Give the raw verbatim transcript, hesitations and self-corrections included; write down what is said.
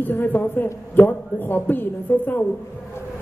พี่ชายฝาแฝดยอดกูขอปีนะเศร้าๆ